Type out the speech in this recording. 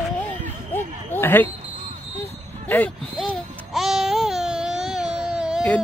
Hey. Hey.